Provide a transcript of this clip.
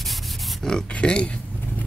Okay.